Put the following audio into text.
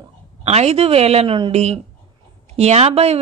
5,000 నుండి 50.